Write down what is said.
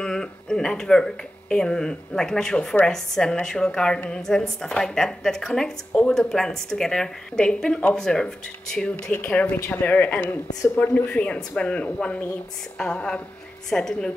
Network in like natural forests and natural gardens and stuff like that that connects all the plants together. They've been observed to take care of each other and support nutrients when one needs said